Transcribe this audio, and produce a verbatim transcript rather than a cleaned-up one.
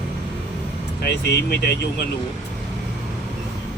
ชัยศรีมีแต่ยุงกับหนู